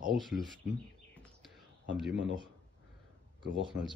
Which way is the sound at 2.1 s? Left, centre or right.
Right.